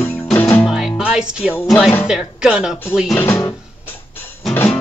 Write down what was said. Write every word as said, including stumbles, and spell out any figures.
My eyes feel like they're gonna bleed.